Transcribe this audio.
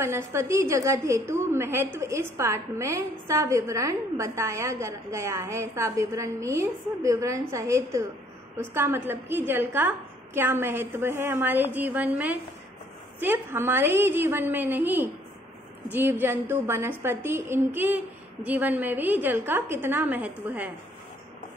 वनस्पति जगत हेतु महत्व इस पाठ में सविवरण बताया गया है। सविवरण मीन्स विवरण सहित, उसका मतलब कि जल का क्या महत्व है हमारे जीवन में, सिर्फ हमारे ही जीवन में नहीं, जीव जंतु वनस्पति इनके जीवन में भी जल का कितना महत्व है।